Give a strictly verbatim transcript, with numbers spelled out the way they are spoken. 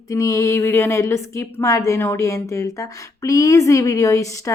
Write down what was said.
ಈ ವಿಡಿಯೋನ ಎಲ್ಲೂ ಸ್ಕಿಪ್ ಮಾಡದೆ ನೋಡಿ ಅಂತ ಹೇಳ್ತಾ, ಪ್ಲೀಸ್ ಈ ವಿಡಿಯೋ ಇಷ್ಟ.